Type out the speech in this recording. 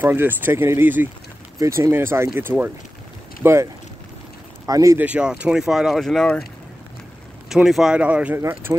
I'm just taking it easy, 15 minutes I can get to work. But I need this, y'all. $25 an hour. $25,